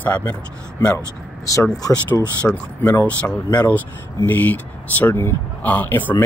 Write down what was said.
Metals. Certain crystals, certain minerals, certain metals need certain information.